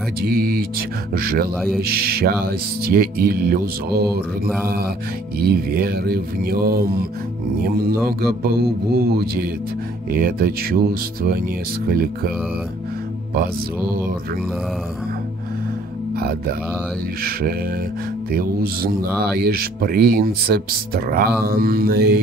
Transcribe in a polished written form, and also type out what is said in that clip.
Ходить, желая счастья иллюзорно, и веры в нем немного поубудет, и это чувство несколько позорно. А дальше ты узнаешь принцип странный.